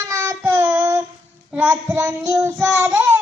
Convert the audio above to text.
रात्रंदिवसा.